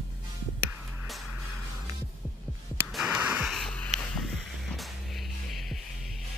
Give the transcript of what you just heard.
(no speech)